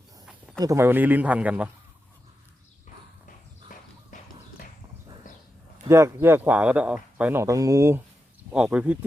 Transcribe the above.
ทำไมวันนี้ลิ้นพันกันวะ แยกขวาก็ได้เอาไปหนองตะงู ออกไปพิจิ